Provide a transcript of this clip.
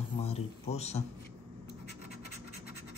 Mariposa.